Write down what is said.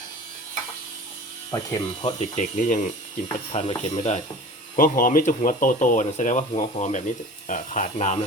ปลาเค็มเพราะเด็กๆนี่ยังกินทานปลาเค็มไม่ได้ หัวหอมนี่จะหัวโตๆนะแสดงว่าหัวหอมแบบนี้จะขาดน้ำนะ